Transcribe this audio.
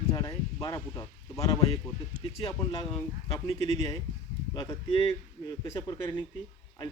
झाड आहे 12 फुटावर, तर 12 बाय 1वर, तर त्याची आपण कापणी केलेली आहे. आता ते कशा प्रकारे निघते आणि.